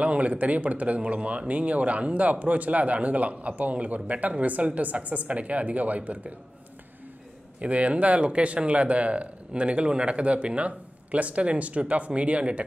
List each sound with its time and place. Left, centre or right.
0.0 s speech: right
7.6 s speech: right